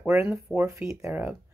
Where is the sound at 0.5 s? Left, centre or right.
Right.